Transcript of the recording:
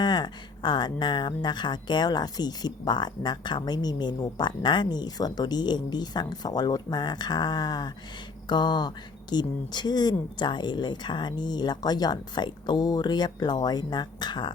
น้ำนะคะ แก้วละ 40 บาทนะคะ ไม่มีเมนูปั่นนะนี่ส่วนตัวดีเองดีสั่งสวรสมาค่ะ ก็กินชื่นใจเลยค่ะนี่แล้วก็หย่อนใส่ตู้เรียบร้อยนะคะ